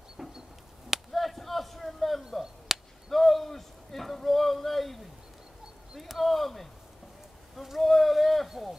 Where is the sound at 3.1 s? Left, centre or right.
Centre.